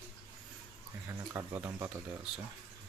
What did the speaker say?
এখানে কাঠবাদাম পাতা দেওয়া আছে।